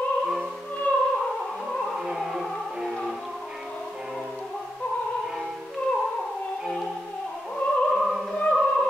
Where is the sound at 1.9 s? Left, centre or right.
Centre.